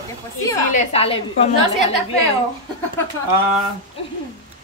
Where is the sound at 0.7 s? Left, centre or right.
Left.